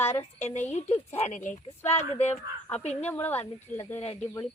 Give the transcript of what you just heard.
പാറസ് എന്ന യൂട്യൂബ് ചാനലിലേക്ക് സ്വാഗതം. അപ്പോൾ ഇന്ന് നമ്മൾ വന്നിട്ടുള്ളത് ഒരു അടിപൊളി